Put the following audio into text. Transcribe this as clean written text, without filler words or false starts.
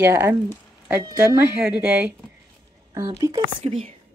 Yeah, I've done my hair today. Be good, Scooby.